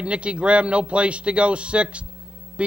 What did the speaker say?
Nikki Graham, No Place to Go sixth.